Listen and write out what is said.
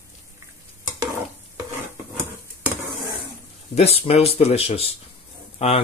This smells delicious. And